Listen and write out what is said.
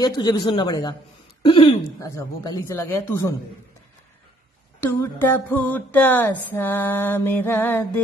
है, तुझे भी सुनना पड़ेगा। अच्छा, वो पहले ही चला गया, तू सुन। टूटा फूटा सा मेरा दिल।